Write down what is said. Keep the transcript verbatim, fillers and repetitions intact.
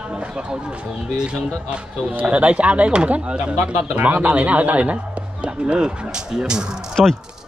ក៏ហូច ព្រមវាអញ្ចឹងទៅអត់ចូលជា ដីឆ្អាបដីក៏មិនកាន់ ចាំដុតដុត មកដាក់លេណាដាក់លេណា ដាក់ពីលើ ចុយ។